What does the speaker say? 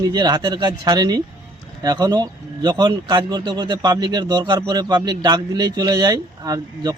নিজের হাতের কাজ ছাড়েনি। এখনও যখন কাজ করতে করতে পাবলিকের দরকার পড়ে, পাবলিক ডাক দিলেই চলে যায়। আর যখন